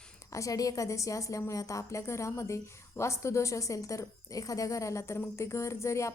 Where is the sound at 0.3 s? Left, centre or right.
Left.